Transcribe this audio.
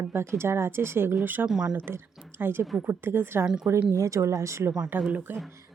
বাকি যারা আছে সেগুলো সব মানতের। আর এই যে পুকুর থেকে স্নান করে নিয়ে চলে আসলো পাঁঠাগুলোকে।